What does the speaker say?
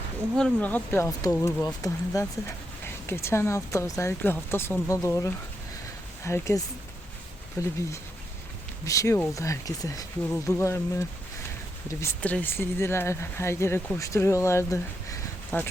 Umarım rahat bir hafta olur bu hafta. Nedense geçen hafta özellikle hafta sonuna doğru herkes böyle bir şey oldu herkese. Yoruldular mı? Böyle bir stresliydiler. Her yere koşturuyorlardı. Daha çok.